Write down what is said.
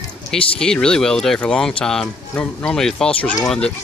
He skied really well today for a long time. Normally Foster's one that